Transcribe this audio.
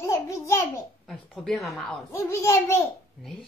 Ich probieren wir mal aus. Nicht?